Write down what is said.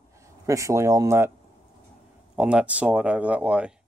Especially on that side over that way.